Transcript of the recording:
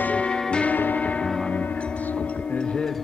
Že.